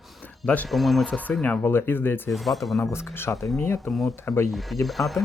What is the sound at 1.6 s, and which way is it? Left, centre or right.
Speech, left.